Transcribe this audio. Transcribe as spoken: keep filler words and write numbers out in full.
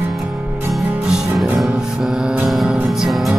She never felt a time.